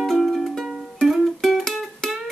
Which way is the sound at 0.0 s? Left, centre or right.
Centre.